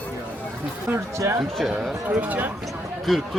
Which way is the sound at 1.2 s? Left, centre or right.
Right.